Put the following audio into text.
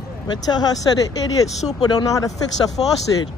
But tell her I said the idiot super don't know how to fix a faucet.